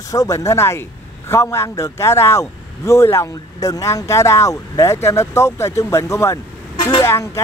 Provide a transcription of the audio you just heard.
Số bệnh thế này, không ăn được cá đao, vui lòng đừng ăn cá đao để cho nó tốt cho chứng bệnh của mình. Chứ ăn cá.